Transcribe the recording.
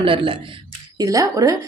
டம்ளரில். இதில் ஒரு